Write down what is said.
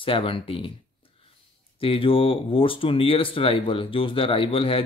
17۔ تے جو votes to nearest rival, جو اس دا رائیول ہے۔